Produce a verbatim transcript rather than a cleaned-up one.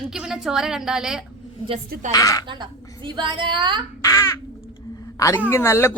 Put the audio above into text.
എനിക്ക് പിന്നെ ചോര കണ്ടാലേ ജസ്റ്റ് തല കണ്ട സിവാന. ആരെങ്കിലും നല്ല.